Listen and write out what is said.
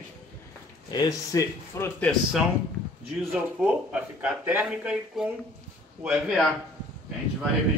Esse proteção de isopor para ficar térmica e com o EVA. A gente vai revestir.